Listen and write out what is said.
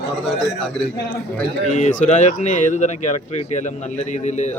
ആഗ്രഹിക്കുന്നു. Thank you. ഈ സുരാജേട്ടന് ഏത് തരം ക്യാരക്ടർ കിട്ടിയാലും നല്ല രീതിയിൽ.